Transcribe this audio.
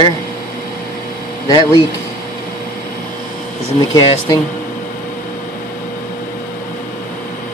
That leak is in the casting.